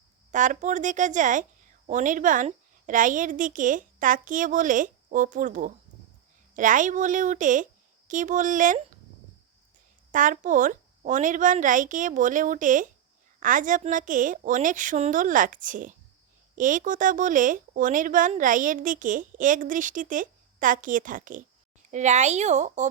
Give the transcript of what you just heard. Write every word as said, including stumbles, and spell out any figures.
তারপর দেখা যায় অনির্বাণ রাইয়ের দিকে তাকিয়ে বলে, অপূর্ব। রাই বলে উঠে, কি বললেন? তারপর অনির্বাণ রায়কে বলে উঠে, আজ আপনাকে অনেক সুন্দর লাগছে। এই কথা বলে অনির্বাণ রাইয়ের দিকে এক দৃষ্টিতে তাকিয়ে থাকে। রাইও।